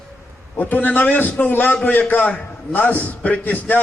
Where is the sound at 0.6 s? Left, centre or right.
Left.